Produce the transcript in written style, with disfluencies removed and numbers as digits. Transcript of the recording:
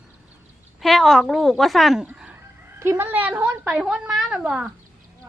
แพะออกลูกว่าสั่น ที่มันแลนห้นไปห้นมาน่ะบ่